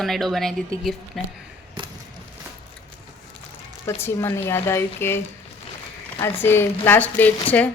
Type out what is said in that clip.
Tornado બનાવી દીધી ગિફ્ટને. પછી મને યાદ આવ્યું કે આજે લાસ્ટ ડેટ છે.